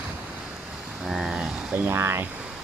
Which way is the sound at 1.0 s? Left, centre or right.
Centre.